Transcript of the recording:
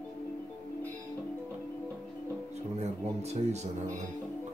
So we only had one teaser now then.